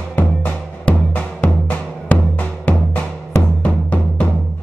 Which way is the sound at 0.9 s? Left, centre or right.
Centre.